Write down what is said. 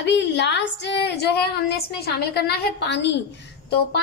अभी लास्ट जो है हमने इसमें शामिल करना है पानी। तो।